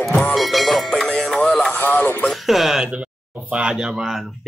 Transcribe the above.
Malo, tengo los peines llenos de las jalos. Ese no falla, mano.